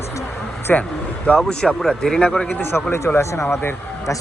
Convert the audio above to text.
Fan. তো অবশ্যই আপনারা দেরি না করে কিন্তু সকলেই চলে আসেন আমাদের।